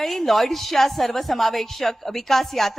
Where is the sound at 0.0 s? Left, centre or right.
Centre.